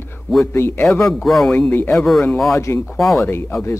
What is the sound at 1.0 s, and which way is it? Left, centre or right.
Speech, centre.